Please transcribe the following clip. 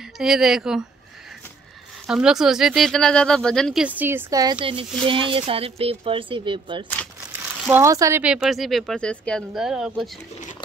ये देखो, हम लोग सोच रहे थे इतना ज़्यादा वजन किस चीज़ का है, तो ये निकले हैं ये सारे पेपर्स ही पेपर्स, बहुत सारे पेपर्स ही पेपर्स है इसके अंदर। और कुछ।